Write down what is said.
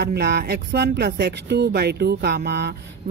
Formula x1 plus x2 by 2 comma.